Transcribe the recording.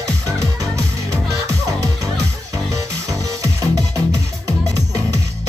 (no speech)